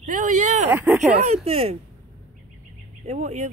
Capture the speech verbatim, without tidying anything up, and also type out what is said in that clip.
Hell yeah! Try it then. It won't.